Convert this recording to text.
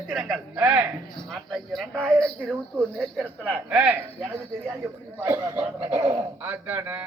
நேத்திரங்கள். அந்த 2021 நேத்திரத்துல எனக்கு தெரியாது எப்படி பாடுறா. அதானே.